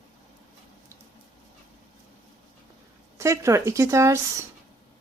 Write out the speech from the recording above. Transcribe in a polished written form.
Tekrar 2 ters.